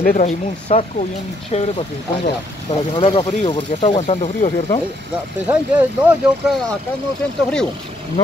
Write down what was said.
Le trajimos un saco bien chévere para que se ponga, para que no le haga frío, porque ya está aguantando frío, ¿cierto? Pues, no, yo acá no siento frío. No.